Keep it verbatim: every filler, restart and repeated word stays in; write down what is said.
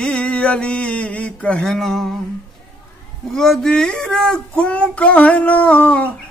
अली कहना, गदीर कुम कहना।